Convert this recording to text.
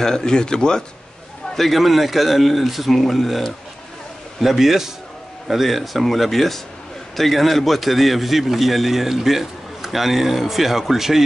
جهة ال boîte تلقى منها شو اسمه l'ABS، هذا يسموه l'ABS. تلقى هنا ال boîte هذه fusible، هي اللي يعني فيها كل شيء.